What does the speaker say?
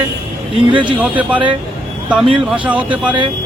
ইংরেজি হতে পারে, তামিল ভাষা হতে পারে।